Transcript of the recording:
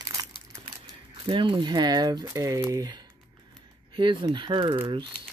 Then we have a his and hers.